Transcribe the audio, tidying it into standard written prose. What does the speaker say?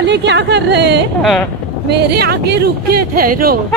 ये क्या कर रहे हैं? मेरे आगे रुक के ठहरो.